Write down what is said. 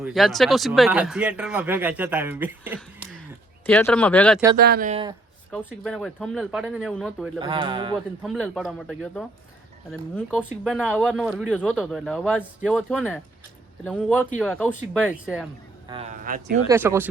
યાદ છે કૌશિકભાઈ કે? થિયેટરમાં ભેગા થતા અમે બે. થિયેટરમાં ભેગા થયા હતા અને કૌશિકભાઈને કોઈ થંબનેલ પાડે ને એવું નહોતું, એટલે પછી હું ઊભો થઈને થંબનેલ પાડવા માટે ગયો હતો. અને હું કૌશિકભાઈના અવારનવાર વિડીયો જોતો હતો, એટલે અવાજ જેવો થયો ને એટલે હું ઓળખી ગયો કે આ કૌશિકભાઈ જ છે એમ. હા, સાચી. હું કહેશો કૌશિક?